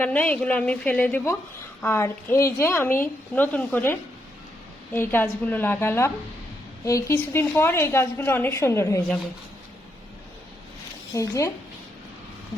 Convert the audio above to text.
না, এগুলো আমি ফেলে দেব। আর এই যে আমি নতুন করে এই গাছগুলো লাগালাম, এই কিছুদিন পর এই গাছগুলো অনেক সুন্দর হয়ে যাবে। এই যে।